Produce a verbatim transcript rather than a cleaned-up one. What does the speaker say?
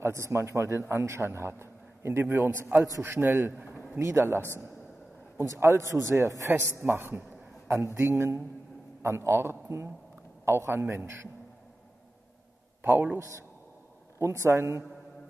Als es manchmal den Anschein hat, indem wir uns allzu schnell niederlassen, uns allzu sehr festmachen an Dingen, an Orten, auch an Menschen. Paulus und sein